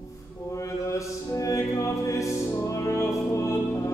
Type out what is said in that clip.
For the sake of his sorrowful